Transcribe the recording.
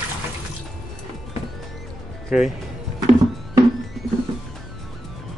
Ok.